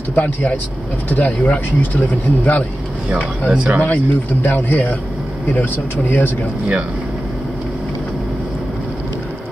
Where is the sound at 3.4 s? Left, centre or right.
Centre.